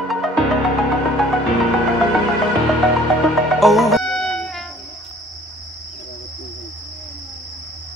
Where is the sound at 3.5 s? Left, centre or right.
Centre.